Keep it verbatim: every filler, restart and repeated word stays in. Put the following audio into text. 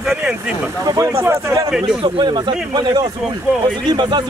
Tanzania nzima. Tumefanya Masasi jana, tumeshindwa kufanya Masasi, tumefanya leo asubuhi. O C D Masasi.